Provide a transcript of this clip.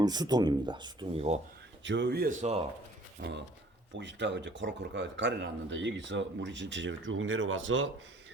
수통입니다. 수통이고 저 위에서 보기 싫다고 이제 코로코로 가려놨는데 여기서 물이 전체적으로 쭉 내려와서.